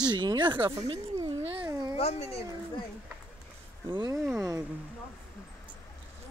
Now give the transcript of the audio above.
Família. Vamos, meninos, vem. Nossa.